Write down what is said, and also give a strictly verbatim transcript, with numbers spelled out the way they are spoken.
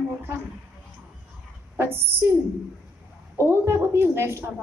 Will come. But soon, all that will be left of